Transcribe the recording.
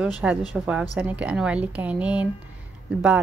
هادو شوفوا عاوتاني الأنواع اللي كاينين.